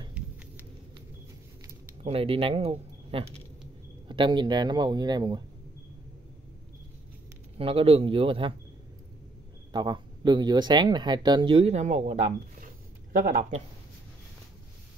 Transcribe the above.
Con này đi nắng luôn nha. Ở trong nhìn ra nó màu như này mọi người. Nó có đường giữa mà thấy không? Đọc không? Đường giữa sáng này, hai trên dưới nó màu đậm, rất là độc nha.